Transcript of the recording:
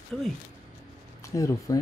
Louie. Hey, little friend.